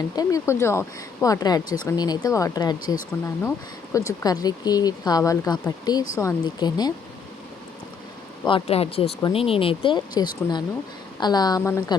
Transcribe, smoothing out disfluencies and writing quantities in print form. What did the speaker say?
అంటే మీరు కొంచెం వాటర్ యాడ్ చేసుకోండి. నేనైతే వాటర్ యాడ్ చేసుకున్నాను, కొంచెం కర్రీకి కావాలి కాబట్టి. సో అందుకనే వాటర్ యాడ్ చేసుకొని నేనైతే చేసుకున్నాను. అలా మనం.